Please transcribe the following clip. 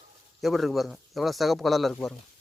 எப்படி இருக்குது பாருங்கள், எவ்வளோ சிகப்பு கலரில் இருக்குது பாருங்கள்.